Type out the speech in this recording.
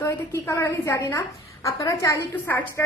তো এটা কি কালার আমি জানি না, আপনারা চাইলে একটু সার্চ।